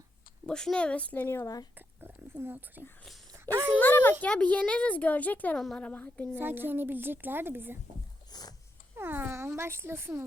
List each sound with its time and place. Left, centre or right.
0.4 s a woman's voice: centre
1.4 s speech: left
2.0 s a sound: right
3.8 s a child's voice: left
5.5 s a woman's voice: centre
5.8 s a child's voice: centre
6.3 s a woman's voice: right
8.3 s a sound: left
9.0 s speech: right